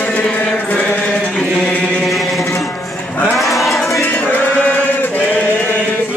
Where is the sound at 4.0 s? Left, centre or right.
Left.